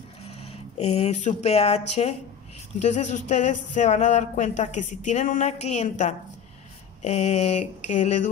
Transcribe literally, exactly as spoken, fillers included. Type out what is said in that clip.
Eh, su pH. Entonces ustedes se van a dar cuenta que si tienen una clienta eh, que le